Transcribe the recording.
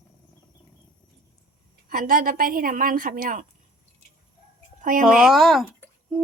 ขั้นตอนต่อไปที่น้ำมันค่ะพี่น้อง พอยัง พอ แม่